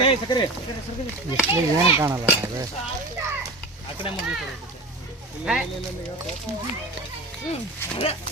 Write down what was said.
ಏನು ಕಾಣಲ್ಲ ಅದೇ. ಆ ಕಡೆ.